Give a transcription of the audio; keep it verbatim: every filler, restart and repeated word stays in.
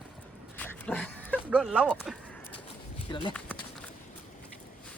ડોલ લાવો. લે.